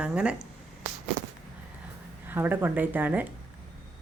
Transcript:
അങ്ങനെ അവിടെ കൊണ്ടുപോയിട്ടാണ്.